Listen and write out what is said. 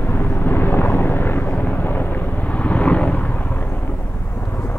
(no speech)